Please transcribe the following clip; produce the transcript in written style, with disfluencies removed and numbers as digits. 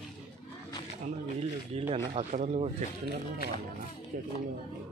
అన్న వీళ్ళేనా? అక్కడ వాళ్ళు కూడా చెట్టు కింద కూడా వాళ్ళేనా? చెట్టు.